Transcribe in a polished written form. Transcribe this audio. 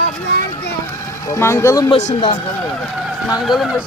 Nerede? Mangalın başında. Mangalın başında.